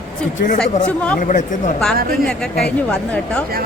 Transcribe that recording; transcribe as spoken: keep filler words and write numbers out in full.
സച്ചുമോ parking ഒക്കെ കഴിഞ്ഞ് വന്നു കേട്ടോ.